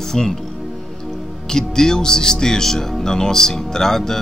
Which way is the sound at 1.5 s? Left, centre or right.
Centre.